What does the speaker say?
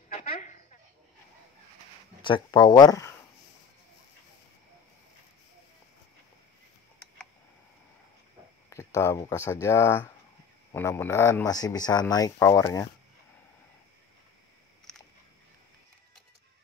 Cek power. Kita buka saja. Mudah-mudahan masih bisa naik powernya.